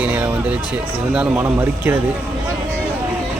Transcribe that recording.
நேரம் வந்துருச்சு. இருந்தாலும் மனம் மறுக்கிறது.